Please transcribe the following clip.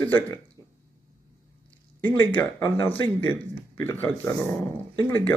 အင်္ဂလိပ်ကအာဏာသိမ်းတယ်ပြီးတဲ့ခါကျတော့အင်္ဂလိပ်က